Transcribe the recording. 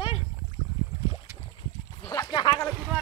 क्या।